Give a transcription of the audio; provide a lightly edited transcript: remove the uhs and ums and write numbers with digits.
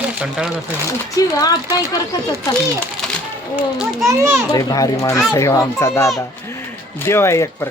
कंटाळा कसं? आप काय करत? लय भारी माणूस आहे हो आमचा दादा, देव आहे एक.